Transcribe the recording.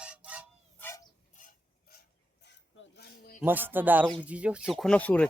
મસ્ત દારૂ ઉજી જો, સુખનો સૂરજ.